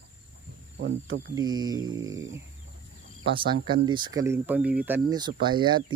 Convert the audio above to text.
untuk dipasangkan di sekeliling pembibitan ini supaya